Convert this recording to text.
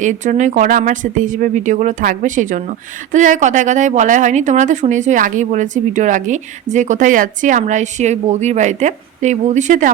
এর জন্যই করা, আমার স্মৃতি হিসেবে ভিডিওগুলো থাকবে সেই জন্য। তো যাই, কথায় কথায় বলাই হয়নি, তোমরা তো শুনেছো, আগেই বলেছি ভিডিওর আগেই যে কোথায় যাচ্ছি। আমরা এসেছি ওই বৌদির বাড়িতে। তো এই বৌদির সাথে।